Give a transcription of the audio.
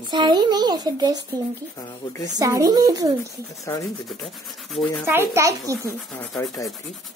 साड़ी नहीं, ऐसे ड्रेस थी उनकी। हाँ, वो ड्रेस साड़ी नहीं थी उनकी। साड़ी थी बेटा वो यहाँ साड़ी टाइप की थी। हाँ, साड़ी टाइप की।